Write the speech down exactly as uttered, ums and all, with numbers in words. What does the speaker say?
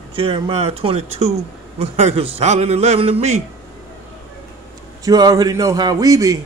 Jeremiah twenty-two. Looks like a solid eleven to me. But you already know how we be.